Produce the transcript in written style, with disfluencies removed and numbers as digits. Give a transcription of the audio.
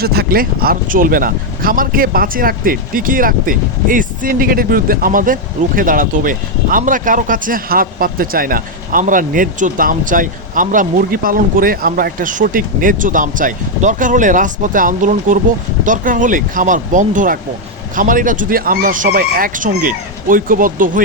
থাকলে আর চলবে না। খামারকে বাঁচিয়ে রাখতে, টিকিয়ে রাখতে এই সিন্ডিকেটের বিরুদ্ধে আমাদের রুখে দাঁড়াতে হবে। আমরা কারো কাছে হাত পাততে চাই না, আমরা ন্যায্য দাম চাই। আমরা মুরগি পালন করে আমরা একটা সঠিক ন্যায্য দাম চাই। দরকার হলে রাজপথে আন্দোলন করব, দরকার হলে খামার বন্ধ রাখবো। খামারিরা যদি আমরা সবাই একসঙ্গে ঐক্যবদ্ধ হয়ে।